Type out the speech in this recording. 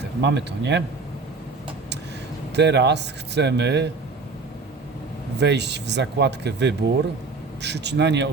Mamy to, nie? Teraz chcemy wejść w zakładkę wybór, przycinanie.